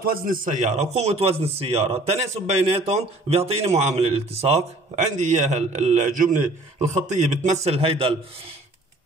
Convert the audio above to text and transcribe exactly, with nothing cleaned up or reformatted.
وزن السيارة وقوة وزن السيارة، التناسب بيناتهم بيعطيني معامل الالتصاق. عندي إياها الجملة الخطية بتمثل هيدا.